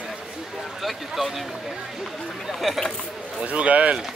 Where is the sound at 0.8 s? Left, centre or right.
Centre.